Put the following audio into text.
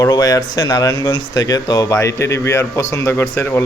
বড় ভাই আসছে নারায়ণগঞ্জ থেকে, তো ভাই টেডি বিয়ার পছন্দ করছে।